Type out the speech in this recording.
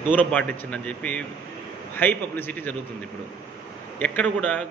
దూరం పాటించండి అని చెప్పి హై పబ్లిసిటీ జరుగుతుంది. ఇప్పుడు ఎక్కడ కూడా.